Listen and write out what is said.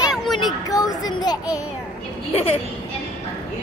When it goes in the air.